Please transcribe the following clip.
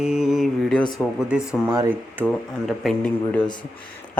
Videos ಹೋಗೋದೇ ಸುಮಾರು ಇತ್ತು, ಅಂದರೆ ಪೆಂಡಿಂಗ್ ವೀಡಿಯೋಸು.